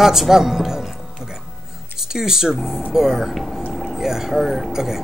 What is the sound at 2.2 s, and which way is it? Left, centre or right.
Speech, centre.